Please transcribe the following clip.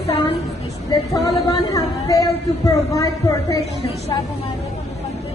The Taliban have failed to provide protection.